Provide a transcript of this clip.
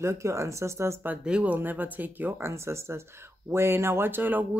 Block your ancestors, but they will never take your ancestors. Wena watshelwa.